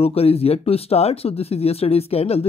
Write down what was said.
Broker is yet to start. So this is yesterday's candle.